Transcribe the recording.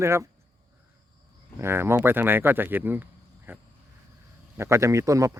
นะครับ มองไปทางไหนก็จะเห็นครับ แล้วก็จะมีต้นมะพ